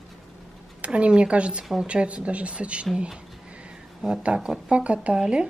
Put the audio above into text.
Они, мне кажется, получаются даже сочнее. Вот так вот покатали.